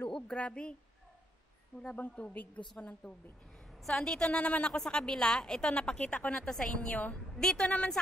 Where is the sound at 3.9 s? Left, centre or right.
Centre.